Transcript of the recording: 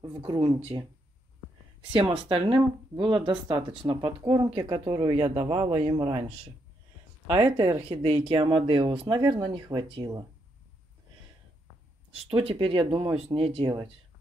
В грунте. Всем остальным было достаточно подкормки, которую я давала им раньше. А этой орхидейке Амадеус, наверное, не хватило. Что теперь я думаю с ней делать?